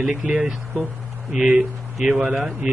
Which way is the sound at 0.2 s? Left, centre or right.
Centre.